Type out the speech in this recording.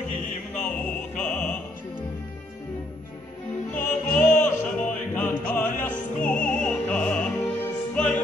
Другим наукам. Но, боже мой, какая скука! С